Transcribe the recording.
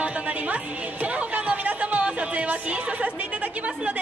となります。その他の皆様は撮影は禁止とさせていただきますので。